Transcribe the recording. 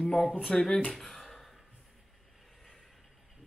Mongo TV.